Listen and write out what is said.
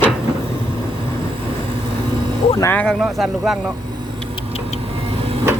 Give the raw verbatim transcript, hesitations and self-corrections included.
โอ้หนาข้างเนาะสันลูกลังเนาะ